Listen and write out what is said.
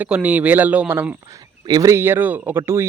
కొన్ని వేలల్లో మనం ఎవ్రీ ఇయర్ ఒక 2.